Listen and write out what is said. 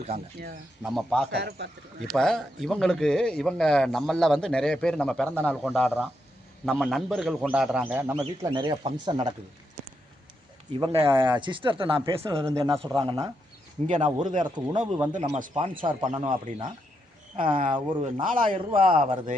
இருக்காங்க. நம்ம பார்க்கல. இப்போ இவங்களுக்கு இவங்க நம்மள வந்து நிறைய பேர் நம்ம பிறந்த நாள் கொண்டாடுறோம், நம்ம நண்பர்கள் கொண்டாடுறாங்க, நம்ம வீட்டில் நிறைய ஃபங்க்ஷன் நடக்குது. இவங்க சிஸ்டர்கிட்ட நான் பேசுனது இருந்து என்ன சொல்கிறாங்கன்னா, இங்கே நான் ஒரு நேரத்து உணவு வந்து நம்ம ஸ்பான்சர் பண்ணணும் அப்படின்னா ஒரு 4000 ரூபா வருது.